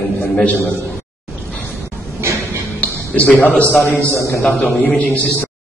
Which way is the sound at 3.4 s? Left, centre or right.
Left.